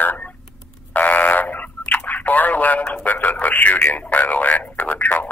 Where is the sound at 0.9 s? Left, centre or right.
Left.